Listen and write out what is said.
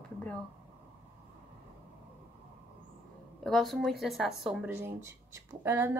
Ó. Eu gosto muito dessa sombra, gente. Tipo, ela não.